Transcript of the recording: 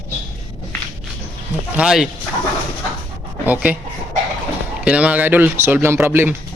Hi. Okay. Okay na mga ka-idol, solve ng problem.